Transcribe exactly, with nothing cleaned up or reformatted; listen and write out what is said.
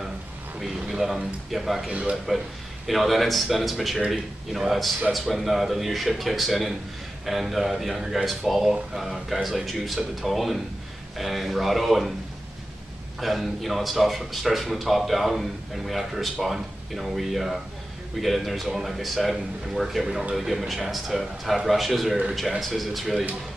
We, we let them get back into it, but you know, then it's then it's maturity. You know, that's that's when uh, the leadership kicks in, and and uh, the younger guys follow. Uh, guys like Juice set the tone, and and Rado, and and you know, it starts starts from the top down, and, and we have to respond. You know, we uh, we get in their zone, like I said, and, and work it. We don't really give them a chance to, to have rushes or, or chances. It's really.